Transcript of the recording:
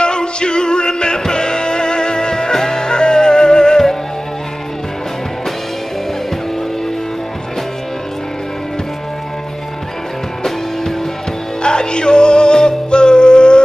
Don't you remember? At your